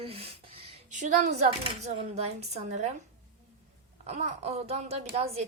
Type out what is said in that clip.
Şuradan uzatmak zorundayım sanırım. Ama oradan da biraz.